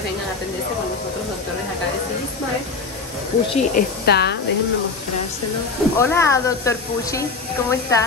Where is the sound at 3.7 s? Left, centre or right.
Left.